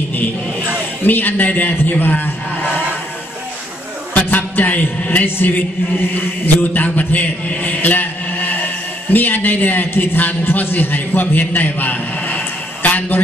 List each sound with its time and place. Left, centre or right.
1.0 s a man's voice: left
4.1 s a man's voice: left